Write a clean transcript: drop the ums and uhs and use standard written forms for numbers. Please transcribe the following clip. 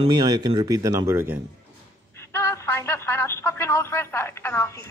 Me, I can repeat the number again. No, that's fine, that's fine. I'll just pop you on hold for a sec and I'll see if